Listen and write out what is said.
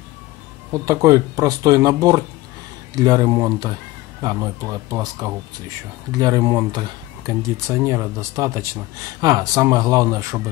Вот такой простой набор для ремонта. А, ну и плоскогубцы еще. Для ремонта кондиционера достаточно. А, самое главное, чтобы